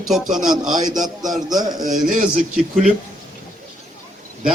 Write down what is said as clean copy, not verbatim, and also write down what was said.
Toplanan aidatlarda ne yazık ki kulüp.